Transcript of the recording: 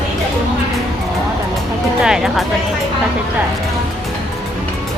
อ๋อแต่มีค่าใช้จ่ายนะคะตัวนี้ค่าใช้จ่าย